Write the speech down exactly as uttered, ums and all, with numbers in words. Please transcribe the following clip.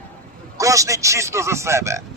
Кожний чисто за себе.